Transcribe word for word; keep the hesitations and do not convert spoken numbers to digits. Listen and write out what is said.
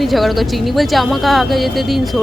ঝগড়া করছে, ইনি বলছে আমাকে আগে যেতে দিন।